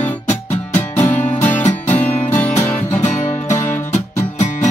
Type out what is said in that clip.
(no speech)